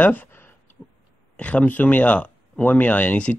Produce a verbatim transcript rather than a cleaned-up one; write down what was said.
خمسمائة ومئة يعني.